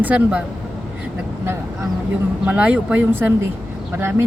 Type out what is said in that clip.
Minsan ba, yung malayo pa yung Sunday, marami.